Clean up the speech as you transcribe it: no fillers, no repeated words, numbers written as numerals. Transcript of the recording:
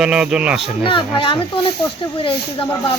নেওয়ার জন্য আসেন না ভাই, আমি তো অনেক কষ্টে পড়ে এসেছি যে আমার বাবা।